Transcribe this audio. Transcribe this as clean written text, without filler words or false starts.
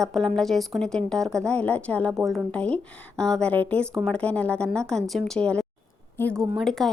అప్పలంలా చేసుకుని తింటారు కదా, ఇలా చాలా బోల్డ్ ఉంటాయి వెరైటీస్. గుమ్మడికాయని ఎలాగన్నా కన్జ్యూమ్ చేయాలి. ఈ గుమ్మడికాయ.